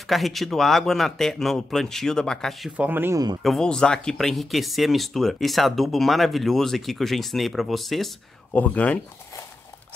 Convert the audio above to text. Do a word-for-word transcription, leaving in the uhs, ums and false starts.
Ficar retido água na te... no plantio do abacate de forma nenhuma. Eu vou usar aqui para enriquecer a mistura esse adubo maravilhoso aqui que eu já ensinei para vocês, orgânico.